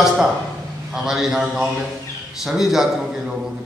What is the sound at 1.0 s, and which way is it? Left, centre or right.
A man's voice, centre.